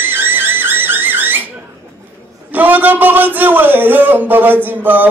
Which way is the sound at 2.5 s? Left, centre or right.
Right.